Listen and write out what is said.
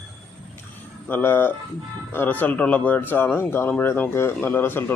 നല്ല റിസൾട്ടുള്ള ബേഡ്സാണ്. കാണുമ്പോഴേ നമുക്ക് നല്ല റിസൾട്ട്.